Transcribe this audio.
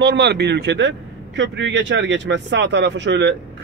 Normal bir ülkede köprüyü geçer geçmez sağ tarafı şöyle.